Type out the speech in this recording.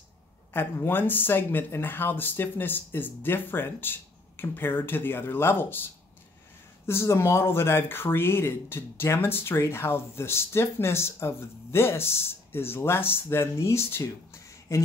at one segment and how the stiffness is different compared to the other levels. This is a model that I've created to demonstrate how the stiffness of this is less than these two. And